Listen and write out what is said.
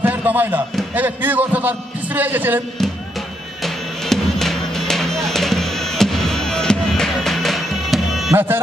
Damayla. Evet, büyük ortalar bir sıraya geçelim. Mete.